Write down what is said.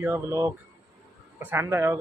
यह व्लॉग पसंद आया होगा।